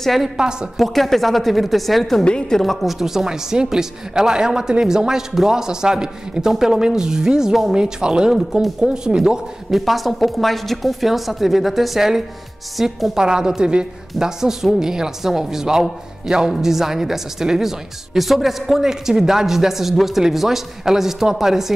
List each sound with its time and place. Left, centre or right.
0.0 s a woman's voice: centre
0.4 s a woman's voice: centre
0.7 s a woman's voice: centre
2.2 s a woman's voice: centre
2.6 s a woman's voice: centre
8.4 s a woman's voice: centre
9.7 s a woman's voice: centre